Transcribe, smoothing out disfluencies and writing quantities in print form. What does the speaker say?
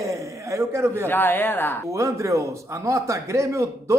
Aí eu quero ver. Já era. O Andrews, anota Grêmio